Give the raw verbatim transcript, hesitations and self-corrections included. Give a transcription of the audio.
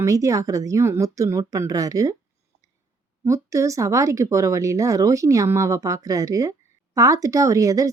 அமைதியாகிறதையும் முத்து note பண்ணுறாரு. முத்து சவாரிக்கு போகிற வழியில் ரோஹிணி அம்மாவை பார்க்குறாரு. பார்த்துட்டு அவர் எதிர்.